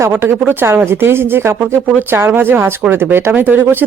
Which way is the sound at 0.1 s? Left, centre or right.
Right.